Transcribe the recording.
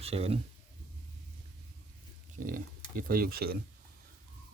เฉิน โอเคปิดไฟฉุกเฉิน